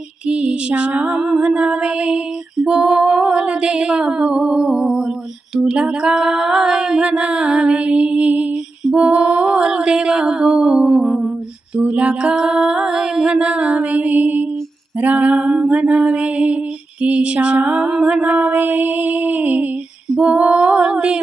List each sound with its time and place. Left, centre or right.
0.3 s music: right
5.5 s female singing: centre
9.0 s a sound: right
11.8 s female singing: right
20.1 s female singing: centre